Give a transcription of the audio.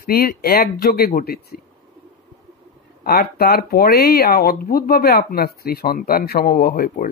স্ত্রীর একযোগে ঘটেছে। আর তারপরেই অদ্ভুতভাবে আপনার স্ত্রী সন্তান সমভবা হয়ে পড়লেন।